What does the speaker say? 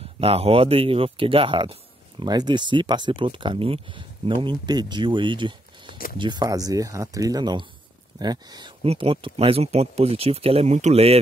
Na roda e eu fiquei agarrado. Mas desci, passei por outro caminho, não me impediu aí de fazer a trilha não, né? Mais um ponto positivo, que ela é muito leve.